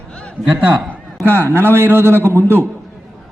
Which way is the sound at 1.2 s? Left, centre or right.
Right.